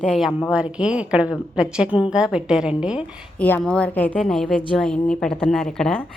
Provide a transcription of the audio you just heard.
ఈ అమ్మవారికి ఇక్కడ ప్రత్యేకంగా పెట్టారండి. ఈ అమ్మవారికి అయితే నైవేద్యం అవన్నీ పెడుతున్నారు ఇక్కడ.